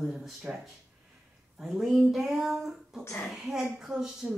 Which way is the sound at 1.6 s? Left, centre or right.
Centre.